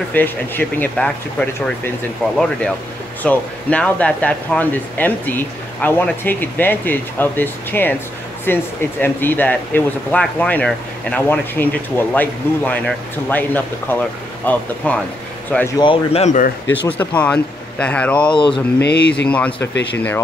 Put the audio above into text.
Fish and shipping it back to Predatory Fins in Fort Lauderdale. So now that that pond is empty, I want to take advantage of this chance, since it's empty, that it was a black liner, and I want to change it to a light blue liner to lighten up the color of the pond. So as you all remember, this was the pond that had all those amazing monster fish in there.